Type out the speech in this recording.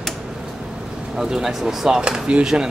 I'll do a nice little soft infusion.